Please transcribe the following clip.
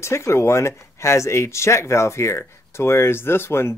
Particular one has a check valve here, to whereas this one